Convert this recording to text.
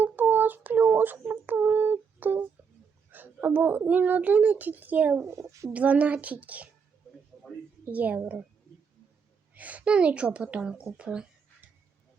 Пас плюс купити. Або він 11 євро, 12 євро. Ну нічого, потім куплю.